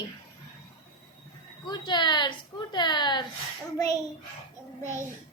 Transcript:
Scooter, scooter.